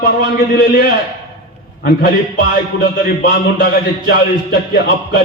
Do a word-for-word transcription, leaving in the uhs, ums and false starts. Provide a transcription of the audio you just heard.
परवानगी दिलेली आहे आणि खाली पाय कुठंतरी बांधून टाकायचे. चाळीस टक्के अबकारी.